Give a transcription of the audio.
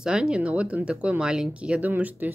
Но вот он такой маленький. Я думаю, что